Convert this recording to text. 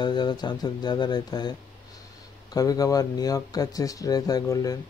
ज़्यादा चांसेस ज़्यादा रहता है। कभी कभार न्यूयॉर्क का चेस्ट रहता है गोल्डन।